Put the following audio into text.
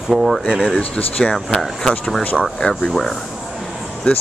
Floor, and it is just jam-packed. Customers are everywhere. This